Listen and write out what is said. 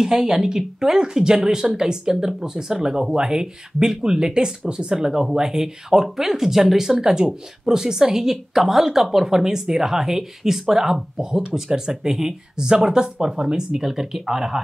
है, यानी कि 12th generation का इसके अंदर प्रोसेसर लगा हुआ है, बिल्कुल लेटेस्ट प्रोसेसर लगा हुआ है। और 12th generation का जो प्रोसेसर है ये कमाल का परफॉर्मेंस दे रहा है। इस पर आप बहुत कुछ कर सकते हैं, जबरदस्त परफॉर्मेंस निकल करके आ रहा है।